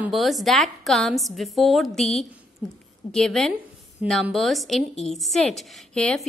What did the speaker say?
Numbers that comes before the given numbers in each set. Here